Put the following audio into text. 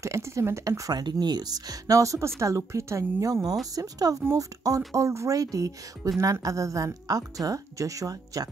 To entertainment and trending news. Now, our superstar Lupita Nyong'o seems to have moved on already with none other than actor Joshua Jackson.